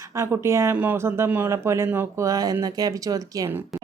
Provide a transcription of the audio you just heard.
ആ കുട്ടിയെ സ്വന്തം മോളെ പോലെ നോക്കുക എന്നൊക്കെ അഭി ചോദിക്കുകയാണ്.